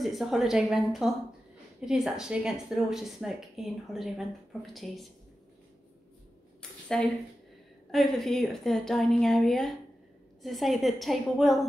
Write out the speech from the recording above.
It's a holiday rental. It is actually against the law to smoke in holiday rental properties. So, overview of the dining area. As I say, the table will